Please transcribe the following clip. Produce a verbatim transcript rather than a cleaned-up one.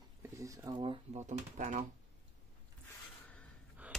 This is our bottom panel.